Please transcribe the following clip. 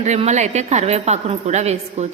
రెమ్మలు అయితే కరివేపాకును కూడా వేసుకోవచ్చు.